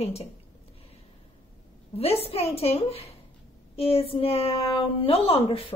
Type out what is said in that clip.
Painting. This painting is now no longer